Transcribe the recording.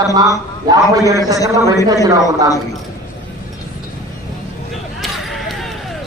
కన్నా 57 సెకండ్లు వెనుకంజలో ఉన్నది.